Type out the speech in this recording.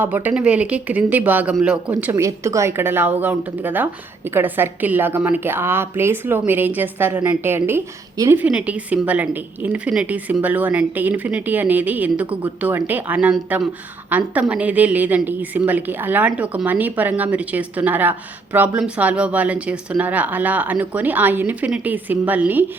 ఆ బొటన వేలికి క్రింది భాగంలో కొంచెం ఎత్తుగా ఇక్కడ లావుగా ఉంటుంది కదా, ఇక్కడ సర్కిల్ లాగా మనకి ఆ ప్లేస్లో మీరు ఏం చేస్తారు అని అంటే అండి, ఇన్ఫినిటీ సింబల్ అండి. ఇన్ఫినిటీ సింబల్ అని అంటే, ఇన్ఫినిటీ అనేది ఎందుకు గుర్తు అంటే అనంతం, అంతం అనేదే లేదండి ఈ సింబల్కి. అలాంటి ఒక మనీ పరంగా మీరు చేస్తున్నారా, ప్రాబ్లం సాల్వ్ అవ్వాలని చేస్తున్నారా, అలా అనుకొని ఆ ఇన్ఫినిటీ సింబల్ని.